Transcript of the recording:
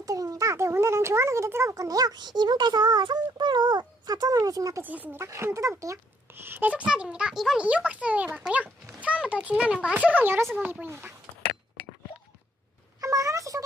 유튜브입니다. 네, 오늘은 교환후기를 찍어볼 건데요. 이분께서 선물로 4,000원을 증납해 주셨습니다. 한번 뜯어볼게요. 네, 속샷입니다. 이건 2호 박스에 왔고요. 처음부터 진라면과 수봉 여러 수봉이 보입니다. 한번 하나씩 소개.